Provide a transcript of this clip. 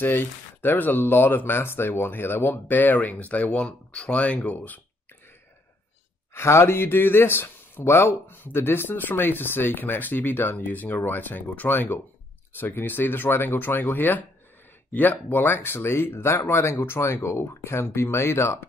There is a lot of maths they want here. They want bearings, they want triangles. How do you do this? Well, the distance from A to C can actually be done using a right angle triangle. So can you see this right angle triangle here? Yep, well actually that right angle triangle can be made up